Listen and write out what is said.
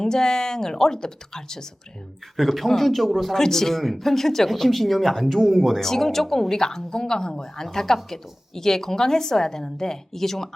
경쟁을 어릴 때부터 가르쳐서 그래요. 그러니까 평균적으로 사람들은 평균적으로. 핵심 신념이 안 좋은 거네요. 지금 조금 우리가 안 건강한 거예요. 안타깝게도. 이게 건강했어야 되는데 이게 조금.